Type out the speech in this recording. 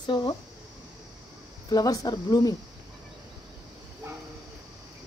So flowers are blooming.